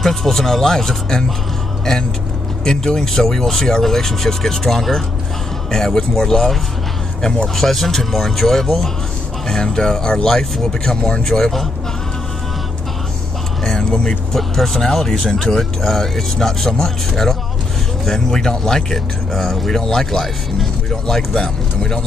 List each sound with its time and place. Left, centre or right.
0.0 s speech: centre
2.6 s speech: left
7.5 s speech: centre
9.5 s speech: centre
11.0 s speech: left
13.7 s vehicle: left
14.0 s speech: centre
21.4 s speech: left